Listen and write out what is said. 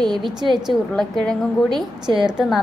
വേവിച്ച് വെച്ച ഉരുളക്കിഴങ്ങും കൂടി ചേർത്ത്.